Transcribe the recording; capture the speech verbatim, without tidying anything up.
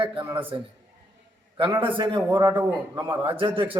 ಕನ್ನಡ ಸೇನೆ ಕನ್ನಡ ಸೇನೆ ಹೋರಾಟವು ನಮ್ಮ ರಾಜ್ಯಾಧ್ಯಕ್ಷ.